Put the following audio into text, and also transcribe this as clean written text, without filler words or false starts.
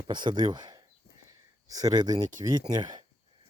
Посадив всередині квітня.